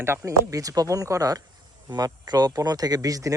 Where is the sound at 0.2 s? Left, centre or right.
Right.